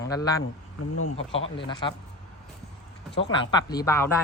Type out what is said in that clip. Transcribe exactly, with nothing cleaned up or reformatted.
ลั่นๆ นุ่มๆ เพราะๆเลยนะครับ โช้คหลังปรับ rebound ได้